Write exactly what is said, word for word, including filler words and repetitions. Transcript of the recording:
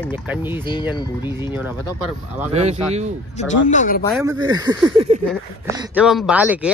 कंजी सी जन भूरी सी जो ना बताओ, पर अब अगर हम का पर झूम ना कर पाए मुझे। जब हम बाल के।